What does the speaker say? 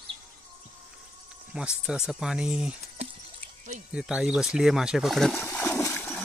मस्त असं पाणी. इथे ताई बसली आहे मासे पकडत.